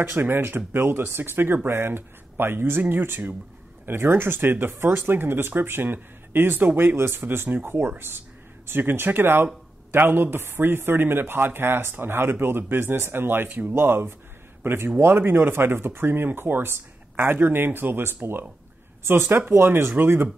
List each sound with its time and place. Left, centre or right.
0.0 s a man's voice: right